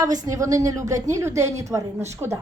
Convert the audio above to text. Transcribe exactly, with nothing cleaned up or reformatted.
Вони не люблять ні людей, ні тварин. Шкода.